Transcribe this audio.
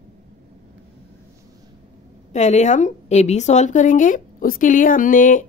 पहले हम AB solve करेंगे। उसके लिए हमने